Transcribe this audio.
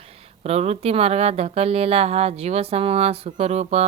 प्रवृत्ती मार्गात ढकललेला हा जीवसमूह सुखरूप.